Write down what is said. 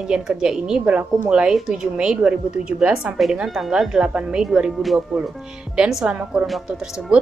Perjanjian kerja ini berlaku mulai 7 Mei 2017 sampai dengan tanggal 8 Mei 2020. Dan selama kurun waktu tersebut,